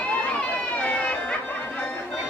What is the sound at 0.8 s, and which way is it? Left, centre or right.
Music, left.